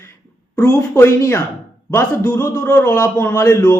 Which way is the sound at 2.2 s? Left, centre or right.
Left.